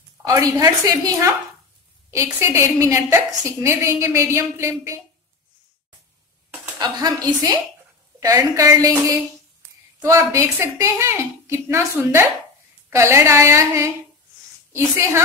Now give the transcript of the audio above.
और इधर से भी हम 1 से 1.5 मिनट तक सिकने देंगे मीडियम फ्लेम पे। अब हम इसे टर्न कर लेंगे। तो आप देख सकते हैं कितना सुंदर कलर आया है। इसे हम